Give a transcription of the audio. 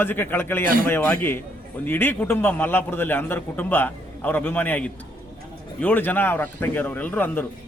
ಸಾಮಾಜಿಕ ಕಳಕಳಿಯ ಅನ್ವಯವಾಗಿ ಒಂದು ಇಡೀ ಕುಟುಂಬ ಮಲ್ಲಾಪುರದಲ್ಲಿ ಅಂಧರ ಕುಟುಂಬ ಅವರ ಅಭಿಮಾನಿಯಾಗಿತ್ತು. 7 ಜನ ಅವ್ರ ಅಕ್ಕ ತಂಗಿಯರವರೆಲ್ಲರೂ ಅಂದರು.